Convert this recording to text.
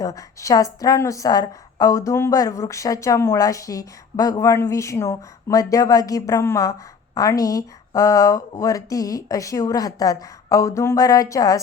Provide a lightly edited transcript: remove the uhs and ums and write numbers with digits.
शास्त्रानुसार औदुंबर वृक्षाच्या मुळाशी भगवान विष्णू, मध्यभागी ब्रह्मा आणि वरती शिव राहतात. औदुंबराच्या.